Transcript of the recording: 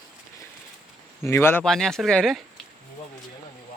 निवाला पाणी असेल काय रे?